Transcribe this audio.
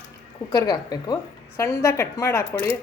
ಕುಕ್ಕರ್ಗೆ ಹಾಕಬೇಕು. ಸಣ್ಣದಾಗಿ ಕಟ್ ಮಾಡಿ ಹಾಕ್ಕೊಳ್ಳಿ.